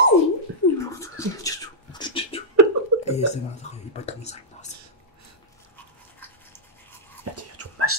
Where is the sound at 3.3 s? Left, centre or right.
Centre.